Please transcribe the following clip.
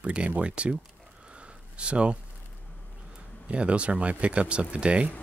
Gameboy 2. So, yeah, those are my pickups of the day.